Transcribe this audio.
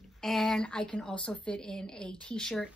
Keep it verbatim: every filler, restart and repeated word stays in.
And I can also fit in a t-shirt.